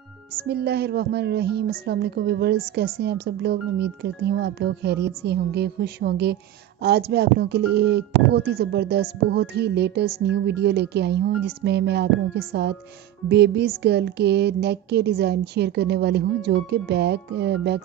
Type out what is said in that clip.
बिस्मिल्लाहिर्रहमानिर्रहीम। अस्सलाम वालेकुम व्यूअर्स, कैसे हैं आप सब लोग? मैं उम्मीद करती हूँ आप लोग खैरियत से होंगे, खुश होंगे। आज मैं आप लोगों के लिए एक बहुत ही ज़बरदस्त, बहुत ही latest new video लेके आई हूँ, जिसमें मैं आप लोगों के साथ बेबीज़ गर्ल के नेक के डिज़ाइन शेयर करने वाली हूँ, जो कि बैक।